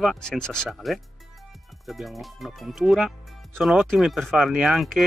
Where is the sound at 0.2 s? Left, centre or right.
Centre.